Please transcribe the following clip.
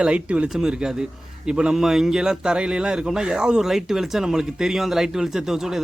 Light வெளிச்சமும் இருக்காது. இப்போ நம்ம இங்கெல்லாம் தரையிலலாம் இருக்கோம்னா ஏதாவது ஒரு லைட்டு வெளிச்சம் நம்மளுக்கு தெரியும். அந்த லைட்டு வெளிச்சத்தை வச்சு.